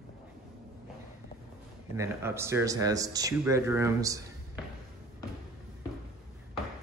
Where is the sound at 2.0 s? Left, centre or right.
Centre.